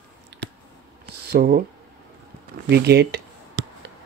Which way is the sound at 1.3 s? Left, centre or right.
Right.